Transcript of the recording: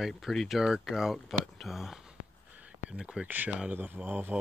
Right, pretty dark out, but getting a quick shot of the Volvo.